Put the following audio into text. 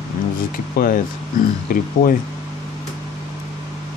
Закипает припой.